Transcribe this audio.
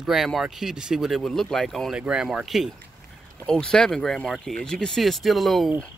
Grand Marquis to see what it would look like on a Grand Marquis. 07 Grand Marquis. As you can see, it's still a little